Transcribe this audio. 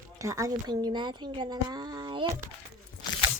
자, 아기 펭귄아 생존하라.